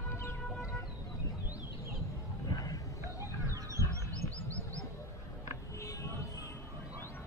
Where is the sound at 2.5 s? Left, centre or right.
Left.